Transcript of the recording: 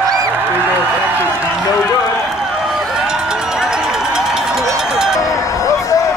Field goal attempt is no good.